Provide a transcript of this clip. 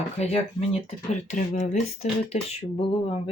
Так, а як мені тепер треба виставити, щоб було вам